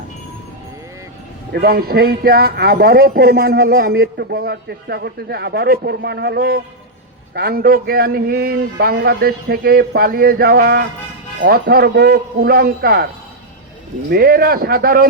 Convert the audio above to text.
এবং সেইটা আবারও প্রমাণ হলো। আমি একটু বলার চেষ্টা করতেছি, আবারও প্রমাণ হলো কাণ্ডজ্ঞানহীন বাংলাদেশ থেকে পালিয়ে যাওয়া অথর্ব কুলঙ্কার মেয়েরা সাধারণ।